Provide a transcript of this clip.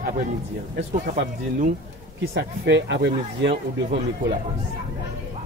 Aprè midi an. Èske w kapab di nou kisa k fè aprè midi an ou devan mikwo laprès?